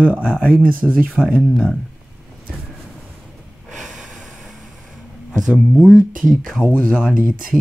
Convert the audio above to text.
Ereignisse sich verändern. Also Multikausalität.